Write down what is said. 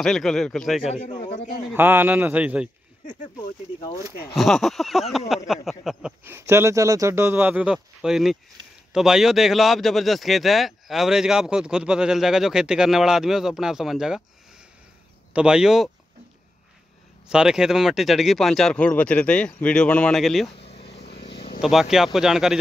बिल्कुल बिल्कुल सही कह रहे। हाँ ना ना सही सही। चलो चलो छोड़ो उस बात को, तो कोई नहीं। तो भाइयों देख लो आप, ज़बरदस्त खेत है, एवरेज का आप खुद पता चल जाएगा, जो खेती करने वाला आदमी है तो अपने आप समझ जाएगा। तो भाइयों सारे खेत में मट्टी चढ़ गई, 5-4 खूड़ बच रहे थे वीडियो बनवाने के लिए। तो बाकी आपको जानकारी।